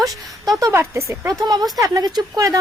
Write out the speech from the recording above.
তত বাড়তেছে। প্রথম অবস্থায় আপনাকে চুপ করে দেওয়া।